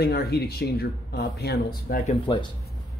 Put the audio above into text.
Our heat exchanger panels back in place.